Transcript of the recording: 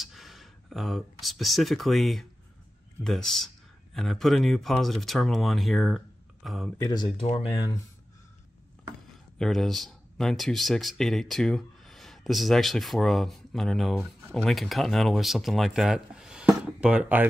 Specifically this. And I put a new positive terminal on here. It is a Dorman. There it is, 926882. This is actually for a, I don't know, a Lincoln Continental or something like that. But I